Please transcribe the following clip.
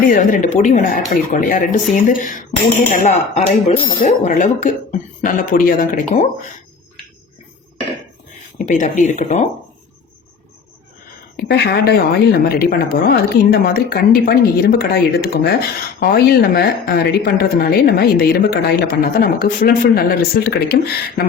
இதில் வந்து ரெண்டு பொடி வேணால் ஆட் பண்ணியிருக்கோம் இல்லையா, ரெண்டும் சேர்ந்து மூணுமே நல்லா அரையும் பொழுது நமக்கு ஓரளவுக்கு நல்ல பொடியாக தான் கிடைக்கும். இப்போ இது அப்படி இருக்கட்டும். இப்போ hair dye oil நம்ம ரெடி பண்ண போகிறோம். அதுக்கு இந்த மாதிரி கண்டிப்பாக நீங்கள் இரும்பு கடாய் எடுத்துக்கோங்க. ஆயில் நம்ம ரெடி பண்ணுறதுனாலே நம்ம இந்த இரும்பு கடாயில் பண்ணால் தான் நமக்கு full and full நல்ல ரிசல்ட் கிடைக்கும். நம்ம.